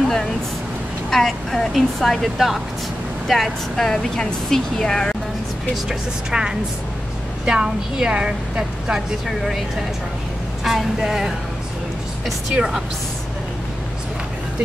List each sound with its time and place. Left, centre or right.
1.1 s speech: centre
5.9 s a woman's voice: centre
9.3 s a woman's voice: centre
12.5 s a woman's voice: centre